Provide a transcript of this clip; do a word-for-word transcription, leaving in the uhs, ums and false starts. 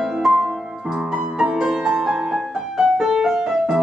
(no speech)